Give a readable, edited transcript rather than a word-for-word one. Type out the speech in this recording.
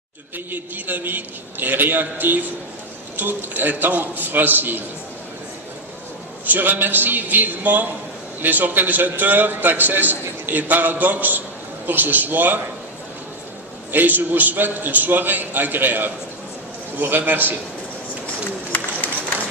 Un pays dynamique et réactif, tout étant fragile. Je remercie vivement les organisateurs d'Access et Paradox pour ce soir et je vous souhaite une soirée agréable. Je vous remercie.